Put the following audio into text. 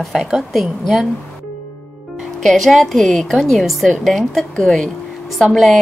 Phải có tình nhân. Kể ra thì có nhiều sự đáng tức cười. Song Lê.